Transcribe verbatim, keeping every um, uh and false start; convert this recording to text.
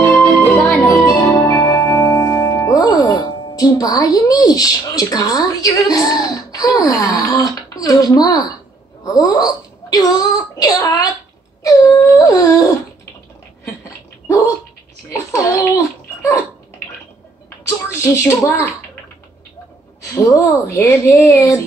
Ubano. Oh, Timpa Yanish. Chika. Dugma. Oh, oh, oh. Oh. Shishuba. Oh, hip hip.